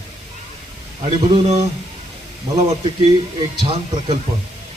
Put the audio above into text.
आणि म्हणून मला वाटतं की एक छान प्रकल्प.